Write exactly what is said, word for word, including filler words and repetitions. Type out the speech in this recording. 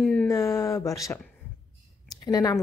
برشا. أنا نعمل.